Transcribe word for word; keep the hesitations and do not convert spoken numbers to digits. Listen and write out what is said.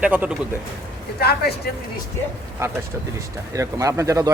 এটা কতটুকু দেয়? এটা আঠাশটা তিরিশটা। আঠাশটা তিরিশটা এরকম। আপনার যেটা।